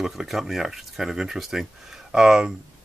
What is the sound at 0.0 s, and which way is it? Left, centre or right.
Speech, centre.